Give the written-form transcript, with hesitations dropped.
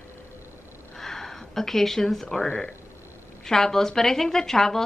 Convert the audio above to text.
occasions or travels. But I think the travel